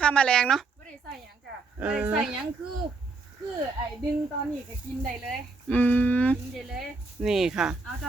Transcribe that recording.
ฆ่าแมลงเนาะ ไม่ได้ใส่หยังจ้ะ เออ ไม่ได้ใส่หยังคือไอ้ดึงตอนนี้ก็กินได้เลย อืม กินได้เลย นี่ค่ะ เอาจ้ะ